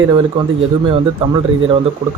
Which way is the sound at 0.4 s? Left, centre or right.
Centre.